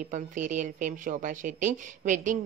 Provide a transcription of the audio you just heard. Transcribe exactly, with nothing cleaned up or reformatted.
Deepam serial fame Shobha Shetty wedding.